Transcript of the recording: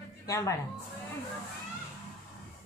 ഞാൻ പാടാം.